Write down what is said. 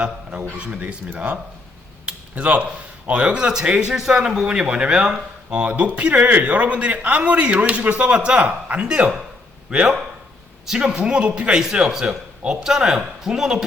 라고 보시면 되겠습니다. 그래서 여기서 제일 실수하는 부분이 뭐냐면 높이를 여러분들이 아무리 이런 식으로 써봤자 안 돼요. 왜요? 지금 부모 높이가 있어요, 없어요? 없잖아요. 부모 높이.